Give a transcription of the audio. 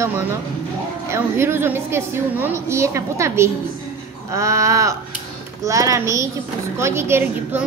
Mano. É um vírus, eu me esqueci o nome, e essa ponta verde. Ah, claramente, os códigos de plano.